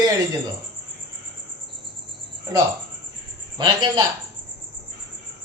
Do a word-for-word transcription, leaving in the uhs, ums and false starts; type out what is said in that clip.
അടിക്കുന്നു കണ്ടോ? മണക്കണ്ട.